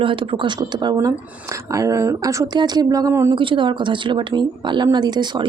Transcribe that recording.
হয়তো প্রকাশ করতে পারবো না। আর আর সত্যি আজকের ব্লগ আমার অন্য কিছু দেওয়ার কথা ছিল, বাট আমি পারলাম না দিতে, সরি।